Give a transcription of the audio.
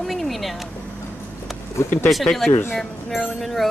Filming me now. We can take Should be like pictures. Marilyn Monroe.